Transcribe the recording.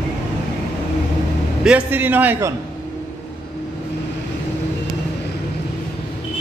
BS3 নহয় এইখন।